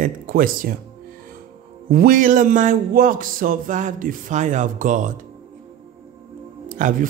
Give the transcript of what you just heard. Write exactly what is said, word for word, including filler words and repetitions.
Question. Will my work survive the fire of God? Have you